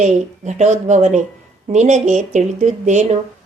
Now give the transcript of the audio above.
ಘಟೋದ್ಭವನೇ, ನಿನಗೆ ತಿಳಿದುದೇನು?